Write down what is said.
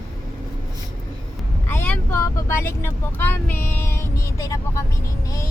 Ayan po, pabalik na po kami. Hinihintay na po kami ni.